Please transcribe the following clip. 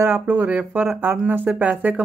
आप लोग refer earn से पैसे।